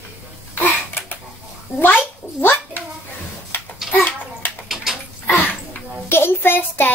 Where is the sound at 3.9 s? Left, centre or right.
Centre.